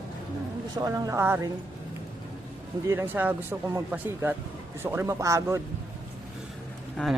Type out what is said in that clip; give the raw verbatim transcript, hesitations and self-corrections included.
Gusto ko lang lakarin. Hindi lang sa gusto ko magpasikat, gusto ko rin mapagod. Ano?